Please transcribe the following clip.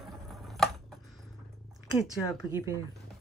Good job, Boogie Bear.